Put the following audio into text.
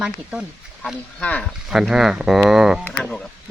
มาณกี่ต้น 1,500 1,500อ๋อ 1,500ครับ